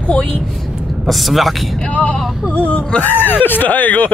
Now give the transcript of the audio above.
Koji? Pa svaki. Šta je go?